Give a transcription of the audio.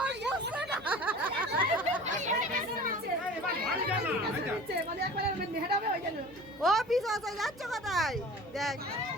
ও পিছু যাচ্ছে কোথায় দেখ।